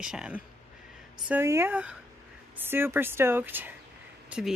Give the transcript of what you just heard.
So yeah, super stoked to be